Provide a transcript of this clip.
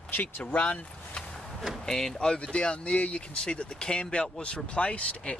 Cheap to run. And over down there you can see that the cambelt was replaced at